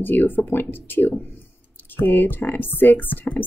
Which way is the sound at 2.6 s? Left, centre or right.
Left.